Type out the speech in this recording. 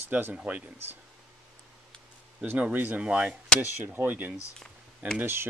Doesn't Huygens. There's no reason why this should Huygens and this should.